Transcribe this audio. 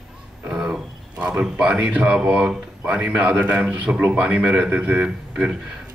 वहाँ पर पानी था बहुत, पानी में आधा टाइम तो सब लोग पानी में रहते थे। फिर।